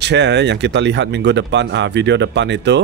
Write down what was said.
Chair yang kita lihat minggu depan, video depan itu.